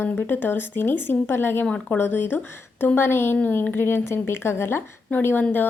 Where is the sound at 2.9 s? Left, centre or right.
Left.